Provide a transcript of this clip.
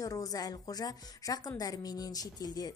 Роза Әлқожа жақындарыменен шетелде.